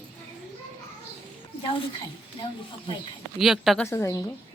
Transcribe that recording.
जाऊ दे खाली, जाऊ दे पप्पा खाली. एकटा कसं जाईन ग?